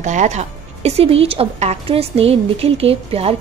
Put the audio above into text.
लगाया था। इसी बीच अब एक्ट्रेस ने निखिल के प्यार।